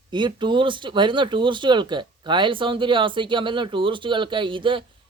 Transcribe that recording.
ഈ വരുന്ന ടൂറിസ്റ്റുകൾക്ക്, കായൽ സൗന്ദര്യം ആസ്വദിക്കാൻ വരുന്ന ടൂറിസ്റ്റുകൾക്ക് ഇത്.